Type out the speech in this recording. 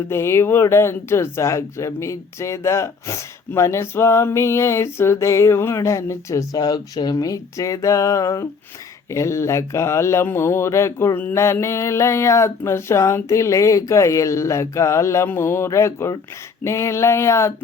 దేవుడంచు సాక్ష్యమిచ్చేదా. మన స్వామి యేసు దేవుడనుచు సాక్ష్యమిచ్చేదా. ఎల్లకాలమూరకుండ నేలయాత్మ శాంతి లేక, ఎల్లకాలమూరకుండ నేలయాత్మ.